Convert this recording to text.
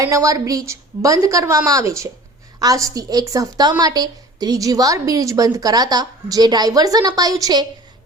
અવારનવાર બ્રિજ બંધ કરવામાં આવે છે. આજથી એક સપ્તાહ માટે ત્રીજી વાર બ્રિજ બંધ કરાતા જે ડાયવર્ઝન અપાયું છે.